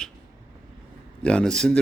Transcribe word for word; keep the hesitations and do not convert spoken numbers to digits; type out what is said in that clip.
Yani sindir.